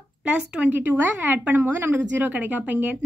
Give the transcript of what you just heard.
Plus 22வை add பண்ணும்போது நம்மளுக்கு 0 கிடைக்கும். அப்போ இங்கே.